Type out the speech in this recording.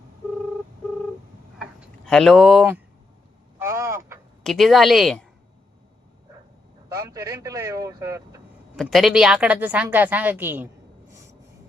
Hello. हा. किती झाले? आमचे रेंटला आहे हो सर. पण तरी बी आकडा तर सांगा, सांगा की.